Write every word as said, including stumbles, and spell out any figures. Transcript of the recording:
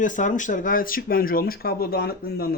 Sarmışlar. Gayet şık bence olmuş. Kablo dağınıklığından da.